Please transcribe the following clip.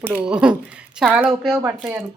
ఇప్పుడు చాలా ఉపయోగపడతాయి.